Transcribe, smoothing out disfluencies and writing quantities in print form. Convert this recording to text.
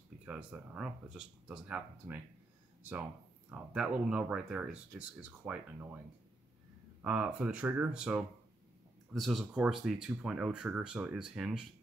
because I don't know, it just doesn't happen to me. So that little nub right there is quite annoying. For the trigger, so this is of course the 2.0 trigger, so it is hinged.